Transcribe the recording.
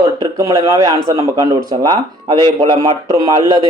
ஒரு ட்ரிக்கு மூலமாகவே ஆன்சர் நம்ம கண்டுபிடிச்சிடலாம். அதே போல் மற்றும் அல்லது.